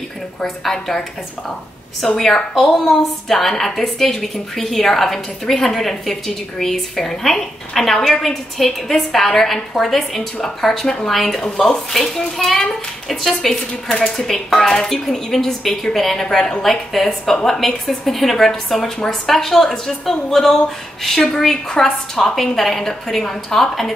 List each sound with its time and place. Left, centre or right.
0.4 s a woman's voice: centre
11.4 s a woman's voice: centre
13.8 s a woman's voice: centre
21.7 s a woman's voice: centre
22.3 s a woman's voice: centre